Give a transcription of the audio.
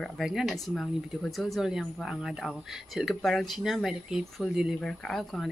Ra·baenga, na·simang angni video-ko joljol niangbo. Anga da·o chel·giparangchina maidake pul deliver ka·a, uko anga.